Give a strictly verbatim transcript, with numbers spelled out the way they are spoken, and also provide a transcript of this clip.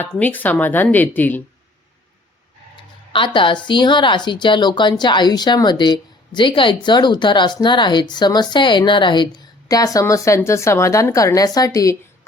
आत्मिक समाधान देतील. आता सिंह राशीच्या लोकांच्या आयुष्यामध्ये जे काही चढ उतार असणार आहेत, समस्या येणार आहेत, त्या समस्यांचं समाधान करण्यासाठी.